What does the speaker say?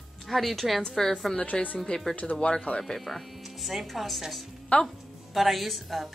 How do you transfer from the tracing paper to the watercolor paper? Same process. Oh. But I use